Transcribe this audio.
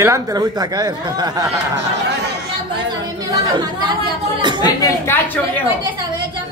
Adelante le fuiste a caer. En el cacho, viejo.